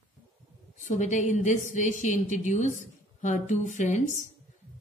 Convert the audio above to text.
So beta, in this way she introduced her two friends.